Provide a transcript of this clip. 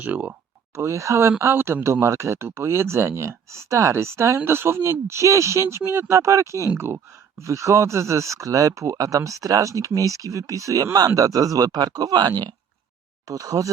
Pojechałem autem do marketu po jedzenie. Stary, stałem dosłownie 10 minut na parkingu. Wychodzę ze sklepu, a tam strażnik miejski wypisuje mandat za złe parkowanie. Podchodzę.